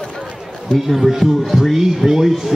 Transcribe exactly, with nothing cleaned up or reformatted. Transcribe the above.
Heat number two of three, boys.